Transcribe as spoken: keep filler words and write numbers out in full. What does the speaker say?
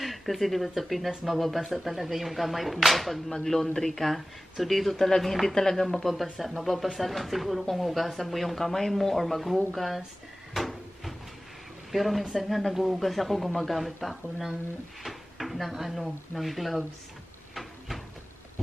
Kasi di ba sa Pinas, mababasa talaga yung kamay mo pag mag-laundry ka. So dito talaga, hindi talaga mababasa. Mababasa lang siguro kung hugasan mo yung kamay mo or maghugas. Pero minsan nga, naghuhugas ako, gumagamit pa ako ng, ng ano, ng gloves.